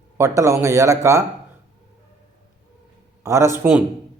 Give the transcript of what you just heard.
பட்டை லவங்கம் ஏலக்காய் அரை ஸ்பூன்.